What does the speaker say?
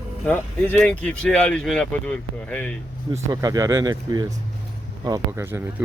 No i dzięki, przyjechaliśmy na podwórko, hej. Mnóstwo kawiarenek tu jest. O, pokażemy tu.